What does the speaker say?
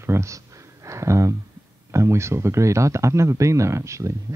For us. And we sort of agreed. I've never been there, actually.